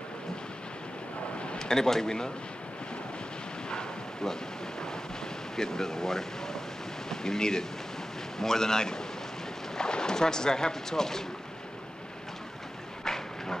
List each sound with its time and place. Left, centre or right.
1.6 s speech: centre
3.7 s bow-wow: centre
5.6 s speech: centre
13.0 s a sound: centre